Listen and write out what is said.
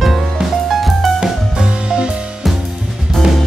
(no speech)